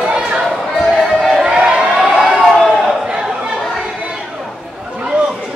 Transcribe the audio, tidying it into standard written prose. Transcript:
De novo.